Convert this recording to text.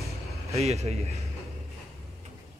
सही है, सही है।